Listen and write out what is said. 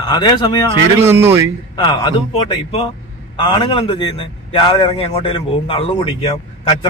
അതേസമയം സീരിയൽ നിന്നുപോയി. അതും പോട്ടെ. ഇപ്പൊ ആണുങ്ങൾ എന്താ ചെയ്യുന്നത്? രാവിലെ ഇറങ്ങി എങ്ങോട്ടേലും പോകും, കള്ളു കുടിക്കാം, കച്ചറ.